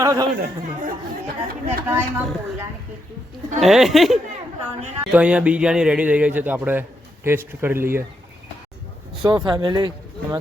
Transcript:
ને. તો અહીંયા બિરયાની રેડી થઈ ગઈ છે, તો આપણે ટેસ્ટ કરી લઈએ. સો ફેમિલી, તમે.